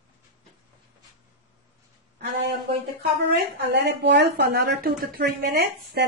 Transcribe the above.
And I am going to cover it and let it boil for another 2 to 3 minutes. Then